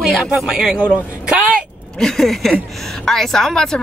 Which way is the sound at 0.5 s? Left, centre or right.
Centre.